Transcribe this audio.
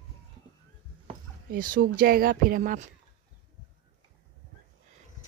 ये सूख जाएगा फिर हम आप।